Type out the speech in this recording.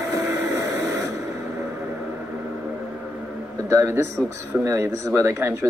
But David, this looks familiar. This is where they came through.